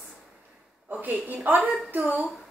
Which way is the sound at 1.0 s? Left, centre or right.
Right.